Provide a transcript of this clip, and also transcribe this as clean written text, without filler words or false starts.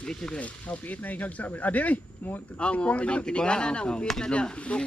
Piit siya dire. Oh, piit na ihagsa. Ah, di ay. Mo Ah, mo tikwang na. inigana na, mo piit na dia.